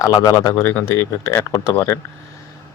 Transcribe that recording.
আলাদা আলাদা করে কিন্তু ইফেক্ট অ্যাড করতে পারেন।